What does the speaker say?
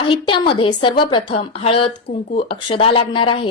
साहित्यामध्ये सर्वप्रथम हळद, कुंकू, अक्षदा लागणार आहे.